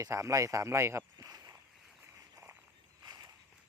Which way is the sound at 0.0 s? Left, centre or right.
Right.